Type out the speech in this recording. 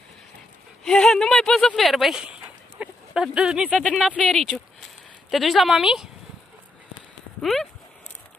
Nu mai pot să fluier, băi. Mi s-a terminat fluiericiul. Te duci la mami?